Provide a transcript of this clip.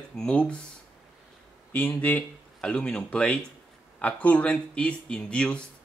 Moves in the aluminum plate, a current is induced.